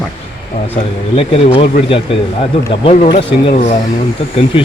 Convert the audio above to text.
Sir, Ellekere over bridge ಆಗ್ತಾ ಇದೆಯಲ್ಲ, ಅದು double road, single road ಅನ್ನುವಂಥದ್ದು ಕನ್ಫ್ಯೂಷನ್.